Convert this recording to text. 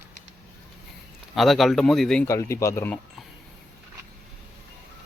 அதை கழட்டும் போது இதையும் கழட்டி பார்த்துடணும்.